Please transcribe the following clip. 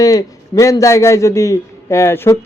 Main জায়গায় যদি শক্তি।